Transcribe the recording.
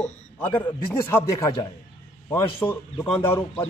अगर business hub देखा जाए, 500 दुकानदारों पर।